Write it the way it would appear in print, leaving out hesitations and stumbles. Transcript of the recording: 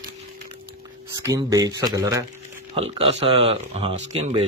Skin beige सा colour है, हल्का सा, हाँ स्किन बेज।